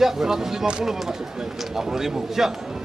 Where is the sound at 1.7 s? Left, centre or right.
Centre.